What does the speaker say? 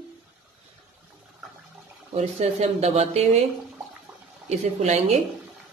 और इस तरह से हम दबाते हुए इसे फुलाएंगे।